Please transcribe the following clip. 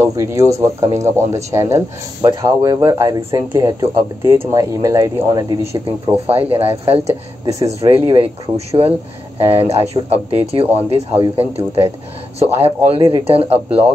No videos were coming up on the channel, but however I recently had to update my email ID on a DigiShipping profile, and I felt this is really very crucial and I should update you on this how you can do that. So I have already written a blog.